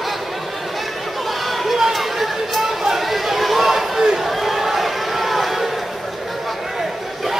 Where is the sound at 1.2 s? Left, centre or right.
Centre.